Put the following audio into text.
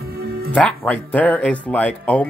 That right there is like, oh